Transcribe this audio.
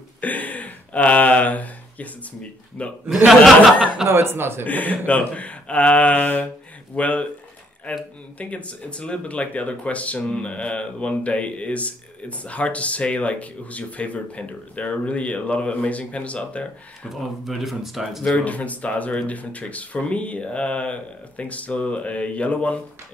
Yes, it's me. No. No, it's not him. No. Well, I think it's a little bit like the other question. One day is it's hard to say like who's your favorite painter. There are really a lot of amazing painters out there. With all very different styles as well. Very Different styles, very different tricks. For me, I think still a yellow one.